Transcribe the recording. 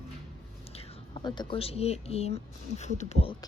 Але також є і футболки.